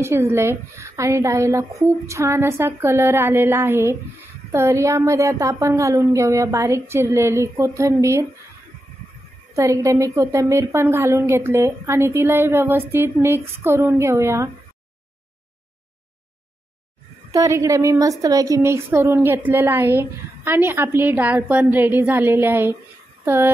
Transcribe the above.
शिजले आणि डाळीला खूप छान असा कलर आलेला आहे. तर यामध्ये आता आपण घालून घेऊया बारीक चिरलेली कोथिंबीर. तर इकडे मी कोथिंबीर पण घालून घेतले आणि तिलाही व्यवस्थित मिक्स करून घेऊया. तर इकडे मी मस्तपैकी मिक्स करून घेतलेलं आहे आणि आपली डाळ पण रेडी झालेली आहे. तर.